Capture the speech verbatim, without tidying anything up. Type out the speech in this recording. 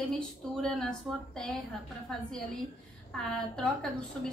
Mistura na sua terra, para fazer ali a troca do substrato.